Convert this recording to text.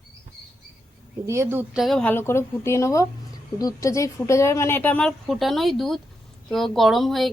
দিয়ে দুধটাকে ভালো করে ফুটিয়ে নেবো। দুধটা যেই ফুটে যাবে, মানে এটা আমার ফুটানোই দুধ, তো গরম হয়ে।